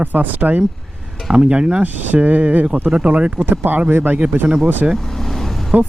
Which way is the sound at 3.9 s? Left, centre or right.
Right.